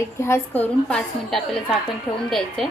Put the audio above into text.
Gas करून 5 मिनटं आपल्याला झाकण ठेवून द्यायचं आहे.